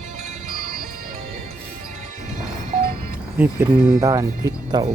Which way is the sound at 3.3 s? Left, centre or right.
Centre.